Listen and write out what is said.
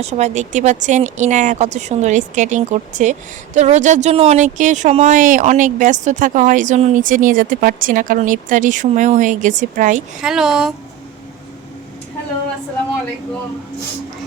সবাই দেখতে পাচ্ছেন ইনায়া কত সুন্দর স্কেটিং করছে। তো রোজার জন্য অনেকে সময় অনেক ব্যস্ত থাকা হয়, এই জন্য নিচে নিয়ে যেতে পারছি না, কারণ ইফতারির সময়ও হয়ে গেছে প্রায়। হ্যালো হ্যালো, আসসালামু আলাইকুম।